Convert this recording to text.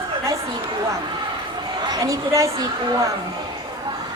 ได้สีกวง อันนี้คือได้สีกวง